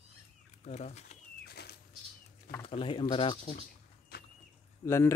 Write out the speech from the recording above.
Tara. Nakalahi ang barako. Lanre.